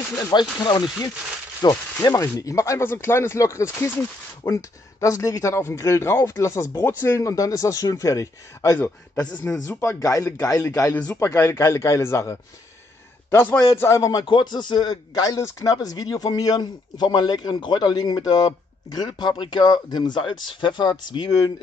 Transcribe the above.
Bisschen entweichen kann, aber nicht viel. So, mehr mache ich nicht. Ich mache einfach so ein kleines lockeres Kissen und das lege ich dann auf den Grill drauf, lasse das brutzeln und dann ist das schön fertig. Also, das ist eine super geile, geile, geile, super geile, geile, geile Sache. Das war jetzt einfach mal ein kurzes, geiles, knappes Video von mir, von meinem leckeren Kräuterling mit der Grillpaprika, dem Salz, Pfeffer, Zwiebeln.